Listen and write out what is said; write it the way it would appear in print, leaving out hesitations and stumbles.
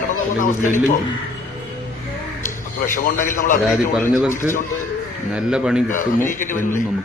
തെളിവുകളില്ലെങ്കിൽ വിഷമമുണ്ടെങ്കിൽ നമ്മൾ പരാതി പറഞ്ഞവർക്ക് നല്ല പണി കിട്ടുമോ എന്നും നമുക്ക്.